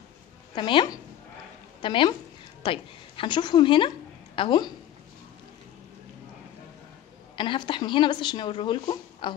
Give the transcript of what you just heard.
تمام تمام. طيب هنشوفهم هنا اهو. أنا هفتح من هنا بس عشان اوريه لكم اهو.